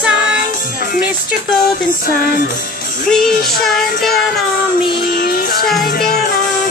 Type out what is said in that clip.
Sun, Mr. Golden Sun, please shine down on me, shine down on.